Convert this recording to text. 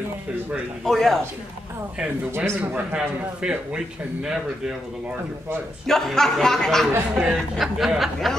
To where you Oh, yeah. And the women were having a fit. We can never deal with a larger place. They were scared to death.